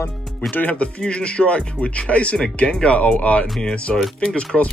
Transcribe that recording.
We do have the Fusion Strike. We're chasing a Gengar alt art in here, so fingers crossed.